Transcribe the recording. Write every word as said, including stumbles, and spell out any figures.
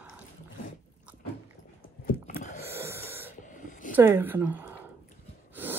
Chai khano.